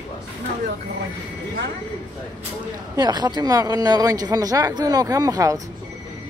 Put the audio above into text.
Nou wil ik een rondje van de zaak. Ja, gaat u maar een rondje van de zaak doen, ook helemaal goud.